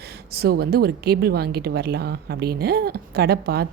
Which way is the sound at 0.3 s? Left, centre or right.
Right.